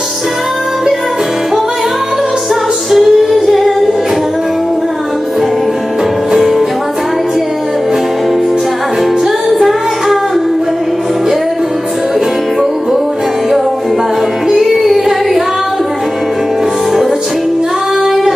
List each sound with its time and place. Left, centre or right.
2.9 s female singing: centre
9.5 s music: centre
14.7 s music: centre
18.0 s singing: centre